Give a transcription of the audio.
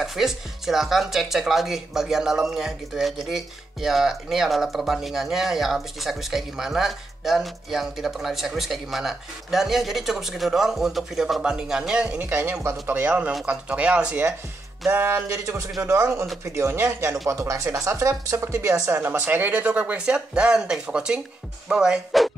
Servis, silahkan cek-cek lagi bagian dalamnya gitu ya. Jadi ya ini adalah perbandingannya yang habis diservis kayak gimana dan yang tidak pernah diservis kayak gimana. Dan ya jadi cukup segitu doang untuk video perbandingannya. Ini kayaknya bukan tutorial, memang bukan tutorial sih ya. Dan jadi cukup segitu doang untuk videonya. Jangan lupa untuk like, share, dan subscribe. Seperti biasa, nama saya Reda dan thanks for watching. Bye bye.